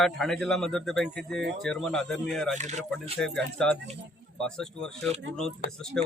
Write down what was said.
ठाणे जिल्हा मध्यवर्ती बँकेचे चेअरमन आदरणीय राजेंद्र पाटील साहेब यांचा आज 62 वर्ष पूर्ण 63.